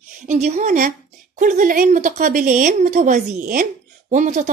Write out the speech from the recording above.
عندي هنا كل ضلعين متقابلين متوازيين.